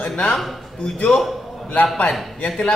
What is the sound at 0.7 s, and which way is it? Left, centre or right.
Speech, left.